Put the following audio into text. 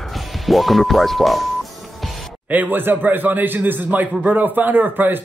Welcome to PricePlow. Hey, what's up, PricePlow Nation? This is Mike Roberto, founder of Price.